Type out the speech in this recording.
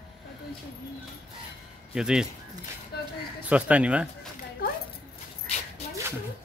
यो चाहिँ स्वस्थानीमा।